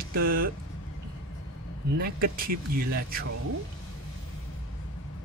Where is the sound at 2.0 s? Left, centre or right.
Right.